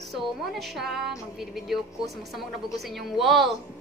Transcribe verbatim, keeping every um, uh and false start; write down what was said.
So, mo na siya, mag-video ko, samok-samok na ko sa inyong wall.